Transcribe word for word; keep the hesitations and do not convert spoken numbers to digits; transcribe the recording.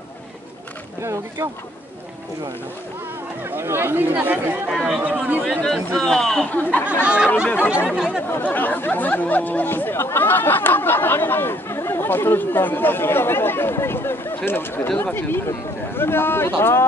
야, 여기 껴. 이리 와, 이리 와. 아빠 들어줄까? 저는 우리 그저밖에 없어 이제. 아.